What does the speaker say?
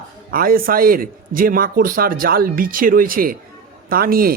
আইএসআইয়ের যে মাকড়সার জাল বিছিয়ে রয়েছে তা নিয়ে।